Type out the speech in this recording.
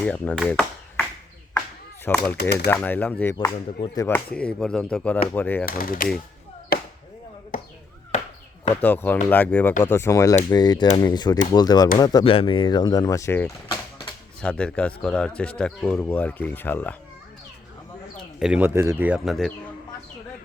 আপনাদের সকলকে জানাইলাম যে এই পর্যন্ত করতে পারছি। এই পর্যন্ত করার পরে এখন যদি কতক্ষণ লাগবে বা কত সময় লাগবে এটা আমি সঠিক বলতে পারবো না, তবে আমি রমজান মাসে ছাদের কাজ করার চেষ্টা করব আর কি ইনশাল্লাহ। এরই মধ্যে যদি আপনাদের।